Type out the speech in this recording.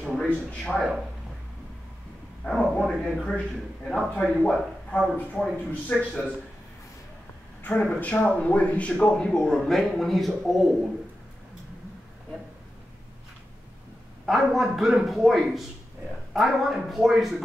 To raise a child. I'm a born-again Christian, and I'll tell you what, Proverbs 22:6 says, train up a child in the way that he should go, he will remain when he's old. Yep. I want good employees. Yeah. I don't want employees that